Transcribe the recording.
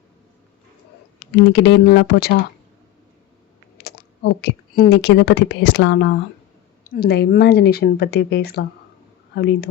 இன்றைக்கி டே நல்லா போச்சா? ஓகே, இன்றைக்கி எதை பற்றி பேசலான்னா இந்த இமேஜினேஷன் பற்றி பேசலாம் அப்படின்னு.